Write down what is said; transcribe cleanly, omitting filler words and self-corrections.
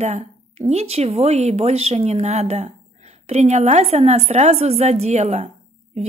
Ничего ей больше не надо. Принялась она сразу за дело.